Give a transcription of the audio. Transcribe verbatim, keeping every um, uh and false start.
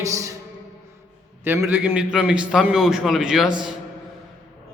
Demir döküm Nitromix tam yoğuşmalı bir cihaz.